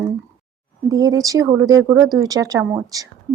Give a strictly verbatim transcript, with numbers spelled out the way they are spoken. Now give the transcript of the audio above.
দিয়ে দিচ্ছি হলুদের গুঁড়ো দুই চা চামচ।